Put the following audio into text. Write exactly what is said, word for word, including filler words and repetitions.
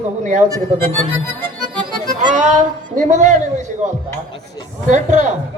ಹೋಗುನ್ ಯಾವ್ದು ಸಿಗ್ತದಂತ. ಆ ನಿಮ್ಮದೇ ನಿಮಗೆ ಸಿಗುವಂತ. ಶೆಟ್ರ.